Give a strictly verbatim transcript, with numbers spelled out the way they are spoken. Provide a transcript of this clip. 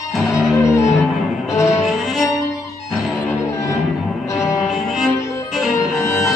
(no speech)